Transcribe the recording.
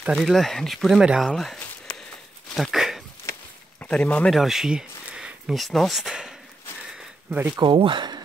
Tadyhle, když půjdeme dál, tak tady máme další místnost, velikou.